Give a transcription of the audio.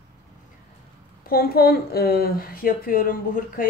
Pompon yapıyorum bu hırkaya.